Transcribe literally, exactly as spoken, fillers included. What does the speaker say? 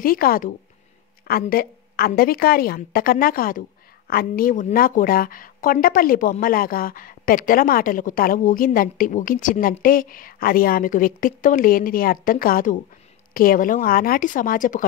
కాదు, అంద అందవికారి అంతకన్నా కాదు. అన్నీ ఉన్నా కూడా కొండపల్లి బొమ్మలాగా పెద్దల మాటలకు తల ఊగిందంటే ఊగించిందంటే అది ఆమెకు వ్యక్తిత్వం లేని అర్థం కాదు. కేవలం ఆనాటి సమాజపు.